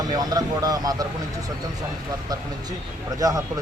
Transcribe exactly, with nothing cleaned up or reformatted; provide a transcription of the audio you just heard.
మేమందరం కూడా మా తరపు నుంచి, స్వచ్ఛంద సంస్థ తరపు నుంచి ప్రజా హక్కుల.